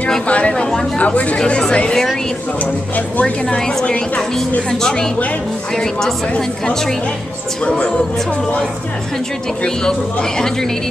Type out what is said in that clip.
You go to Rwanda, it is a very organized, very clean country, very disciplined country. Total 100 degree, 180.